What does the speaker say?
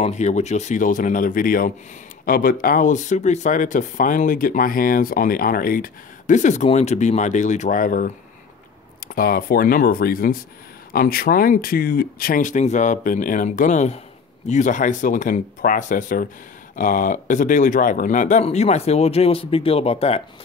On here, which you'll see those in another video. But I was super excited to finally get my hands on the Honor 8. This is going to be my daily driver for a number of reasons. I'm trying to change things up, and I'm gonna use a HiSilicon processor as a daily driver. Now, that you might say, well, Jay, what's the big deal about that?